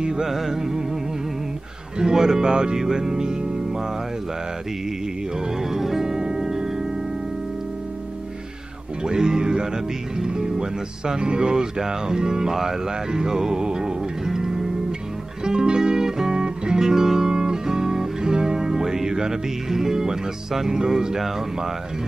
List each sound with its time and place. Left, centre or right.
0.2 s speech: centre
2.0 s speech: right
2.8 s music: right
5.6 s music: centre
9.0 s speech: right
12.5 s music: centre
19.7 s speech: centre